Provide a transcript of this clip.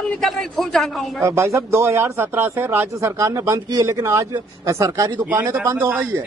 निकल रही खूब जगहों में। भाई साहब, 2017 से राज्य सरकार ने बंद की है, लेकिन आज सरकारी दुकानें तो बंद हो गई है।